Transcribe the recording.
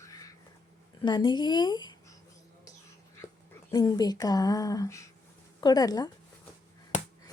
ನನಗೆ ನಿಂಗೆ ಬೇಕಾ? ಕೊಡಲ್ಲ.